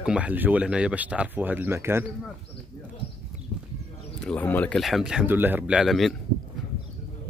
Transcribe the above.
لكم واحد الجولة هنايا باش تعرفوا هذا المكان. اللهم لك الحمد، الحمد لله رب العالمين.